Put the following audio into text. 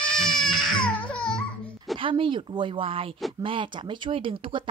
ถ้าไม่หยุดโวยวายแม่จะไม่ช่วยดึงตุ๊กต